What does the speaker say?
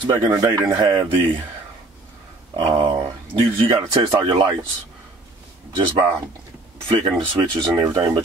Back in the day, didn't have the you got to test out your lights just by flicking the switches and everything, but